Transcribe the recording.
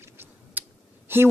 He